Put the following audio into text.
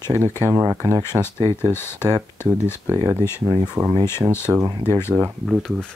Check the camera connection status, tap to display additional information. So there's a Bluetooth.